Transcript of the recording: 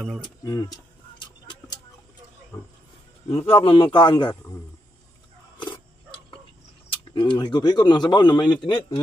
Masarap man magkain, guys. Higop-higop ng sabaw na mainit-init.